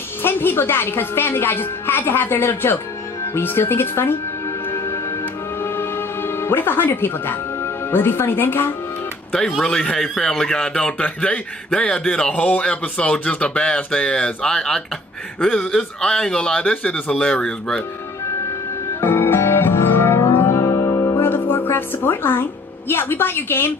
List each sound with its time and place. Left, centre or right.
0.2 s a woman's voice: left
5.6 s music: left
9.6 s speech: centre
12.3 s speech: left
16.9 s speech: centre
18.9 s music: left